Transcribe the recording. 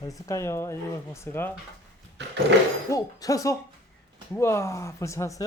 어디 있을까요? 애니멀 박스가. 오! 찾았어! 우와, 벌써 찾았어요?